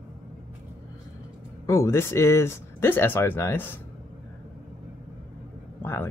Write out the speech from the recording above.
Ooh, this SR is nice. Wow,